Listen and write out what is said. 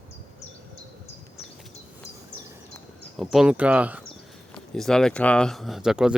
Oponka i z daleka zakłady.